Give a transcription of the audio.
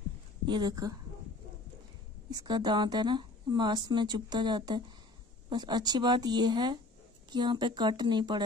ये देखो इसका दांत है ना, मांस में चुभता जाता है। बस अच्छी बात ये है कि यहाँ पे कट नहीं पड़ा।